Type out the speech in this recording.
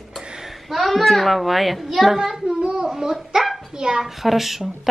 Мама, деловая. Я возьму вот так я. Хорошо.